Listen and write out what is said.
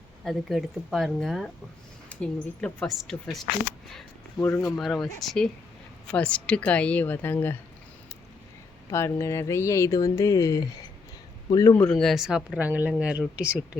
அதுக்கு அடுத்து பாருங்கள், எங்கள் வீட்டில் ஃபஸ்ட்டு முருங்கை மரம் வச்சு ஃபஸ்ட்டு காயே வதாங்க. பாருங்கள், நிறைய இது வந்து முள்ளு முருங்கை சாப்பிட்றாங்கல்லங்க ரொட்டி சுட்டு.